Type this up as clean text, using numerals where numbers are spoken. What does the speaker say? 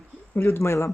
Людмила.